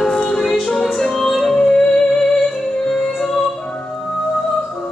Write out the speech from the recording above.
Колишуться.